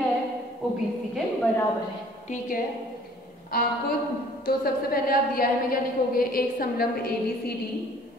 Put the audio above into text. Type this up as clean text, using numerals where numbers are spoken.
है वो BC के बराबर है। ठीक है, आपको तो सबसे पहले आप दिया है में क्या लिखोगे, एक समलंब ABCD।